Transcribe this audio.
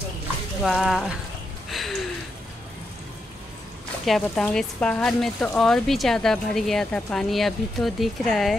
वाह, क्या बताऊँ, इस पहाड़ में तो और भी ज़्यादा भर गया था पानी, अभी तो दिख रहा है।